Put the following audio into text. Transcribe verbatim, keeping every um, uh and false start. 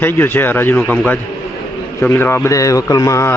થઈ ગયું છે હરાજીનું કામકાજ. જો મિત્રો, આ બધા વકલમાં.